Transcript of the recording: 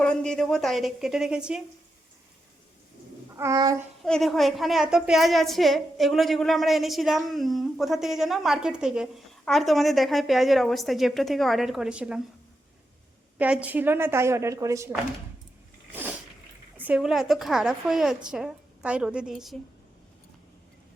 ফোড়ন দিয়ে দেবো, তাই কেটে রেখেছি। আর এই দেখো এখানে এত পেঁয়াজ আছে, এগুলো যেগুলো আমরা এনেছিলাম কোথা থেকে যেন, মার্কেট থেকে। আর তোমাদের দেখায় পেঁয়াজের অবস্থা, জেপ্টো থেকে অর্ডার করেছিলাম, পেঁয়াজ ছিল না তাই অর্ডার করেছিলাম, সেগুলো এত খারাপ হয়ে যাচ্ছে তাই রোদে দিয়েছি।